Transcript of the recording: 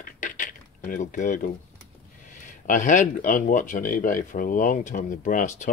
And it'll gurgle. I had on watch on eBay for a long time the brass top.